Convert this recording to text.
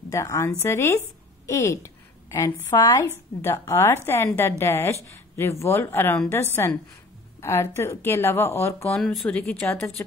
The answer is 8. And 5. The earth and the dash revolve around the sun. Earth के अलावा और कौन सूर्य की चारों तरफ?